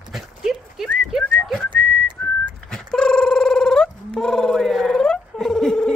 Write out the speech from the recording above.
Kip, kip, kip, kip. Mooi hè?